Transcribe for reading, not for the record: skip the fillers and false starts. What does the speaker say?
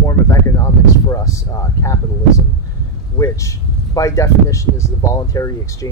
Form of economics for us, capitalism, which by definition is the voluntary exchange.